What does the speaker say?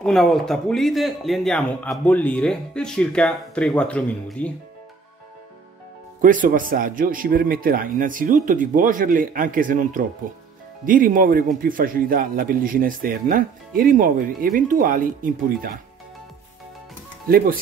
Una volta pulite le andiamo a bollire per circa 3-4 minuti. Questo passaggio ci permetterà innanzitutto di cuocerle, anche se non troppo, di rimuovere con più facilità la pellicina esterna e rimuovere eventuali impurità. Le possiamo